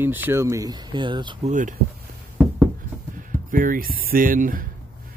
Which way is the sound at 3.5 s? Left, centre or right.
Right.